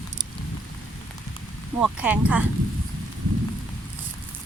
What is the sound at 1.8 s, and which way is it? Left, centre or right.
Speech, centre.